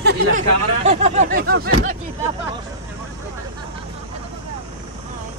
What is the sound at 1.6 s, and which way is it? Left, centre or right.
Speech, right.